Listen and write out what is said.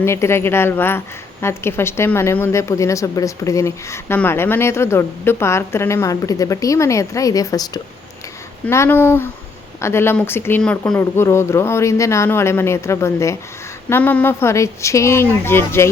ನೆಟ್ಟಿರೋ ಗಿಡ ಅಲ್ವಾ, ಅದಕ್ಕೆ ಫಸ್ಟ್ ಟೈಮ್ ಮನೆ ಮುಂದೆ ಪುದೀನ ಸೊಪ್ಪು ಬೆಳೆಸ್ಬಿಟ್ಟಿದ್ದೀನಿ. ನಮ್ಮ ಹಳೆ ಮನೆ ಹತ್ರ ದೊಡ್ಡ ಪಾರ್ಕ್ ಥರನೇ ಮಾಡಿಬಿಟ್ಟಿದ್ದೆ, ಬಟ್ ಈ ಮನೆ ಹತ್ರ ಇದೇ ಫಸ್ಟು. ನಾನು ಅದೆಲ್ಲ ಮುಗಿಸಿ ಕ್ಲೀನ್ ಮಾಡ್ಕೊಂಡು ಹುಡುಗರು ಹೋದರು. ಅವ್ರ ಹಿಂದೆ ನಾನು ಹಳೆ ಮನೆ ಹತ್ರ ಬಂದೆ. ನಮ್ಮಮ್ಮ for A change.